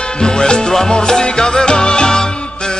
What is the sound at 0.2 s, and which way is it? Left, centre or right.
Music, left.